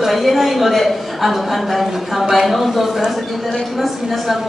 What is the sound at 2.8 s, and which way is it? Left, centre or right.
Speech, centre.